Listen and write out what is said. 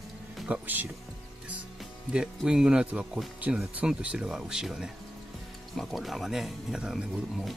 が後ろです。で、ウイングのやつはこっちのね、ツンとしてるのが後ろね。まあこんなんはね、皆さんね、もう。